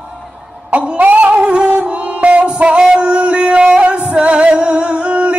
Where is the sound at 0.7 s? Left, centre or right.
Right.